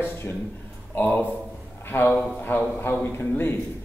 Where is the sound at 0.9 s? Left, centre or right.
Left.